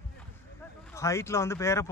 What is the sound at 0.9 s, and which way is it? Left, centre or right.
Speech, centre.